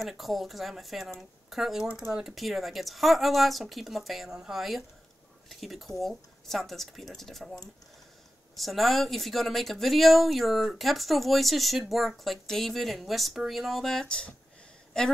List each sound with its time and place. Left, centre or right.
0.0 s speech: centre
8.5 s a woman's voice: centre